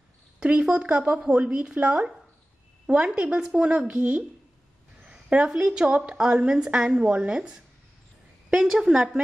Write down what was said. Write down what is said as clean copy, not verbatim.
3/4 cup of whole wheat flour, 1 tablespoon of ghee, roughly chopped almonds and walnuts, pinch of nutmeg.